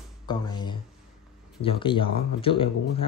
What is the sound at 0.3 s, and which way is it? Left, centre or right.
Speech, centre.